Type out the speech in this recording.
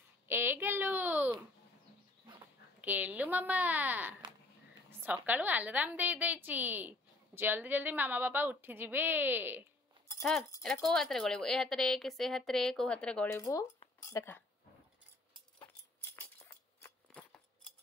ଏ ଗେଲୁ, ଗେଲୁ ମାମା, ସକାଳୁ ଆଲାରାମ ଦେଇ ଦେଇଛି, ଜଲ୍ଦି ଜଲ୍ଦି ମାମା ବାପା ଉଠିଯିବେ। ଧର, ଏଟା କୋଉ ହାତରେ ଗଳେଇବୁ? ଏ ହାତରେ କି ସେ ହାତରେ? କୋଉ ହାତରେ ଗଳେଇବୁ ଦେଖା।